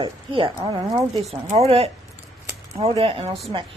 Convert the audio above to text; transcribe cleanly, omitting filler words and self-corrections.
Here, hold on, hold this one. Hold it. Hold it, and I'll smack you.